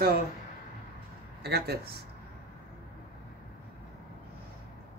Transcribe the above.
So I got this.